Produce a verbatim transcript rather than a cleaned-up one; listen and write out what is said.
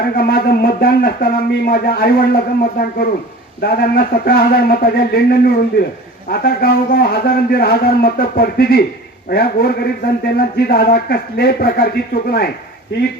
कारण का माझं मतदान नसताना मी माझ्या आई वडिलाचं मतदान करून दादांना सतरा हजार मताच्या लीडनं निवडून दिलं. आता गावोगाव हजार आणि दीड हजार मतं पडती ती. या गोरगरीब जनतेला जी दादा कसल्याही प्रकारची चूक नाही ही.